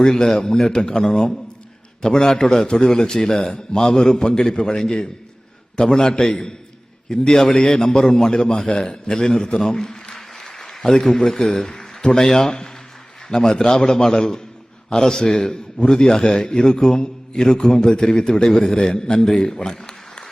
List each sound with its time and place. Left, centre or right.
0.0 s a man's voice: left
2.6 s a man's voice: left
9.6 s applause: left
11.0 s a man's voice: centre